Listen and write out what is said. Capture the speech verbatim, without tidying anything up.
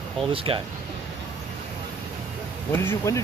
Call this guy. When did you when did